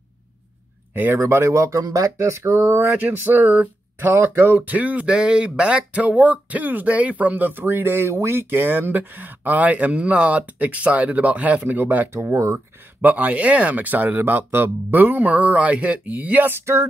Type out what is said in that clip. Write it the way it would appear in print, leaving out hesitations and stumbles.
Hey everybody, welcome back to Scratch and Surf. Taco Tuesday, back to work Tuesday from the 3-day weekend. I am not excited about having to go back to work, but I am excited about the boomer I hit yesterday.